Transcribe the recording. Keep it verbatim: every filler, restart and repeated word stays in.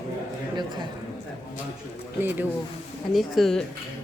ดูค่ะ นี่ดู อันนี้คือ